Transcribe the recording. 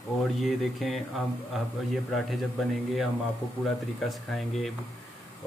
और ये देखें, अब ये पराठे जब बनेंगे हम आपको पूरा तरीका सिखाएंगे।